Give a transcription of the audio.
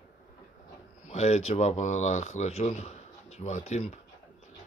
Mai e ceva până la Crăciun, ceva timp.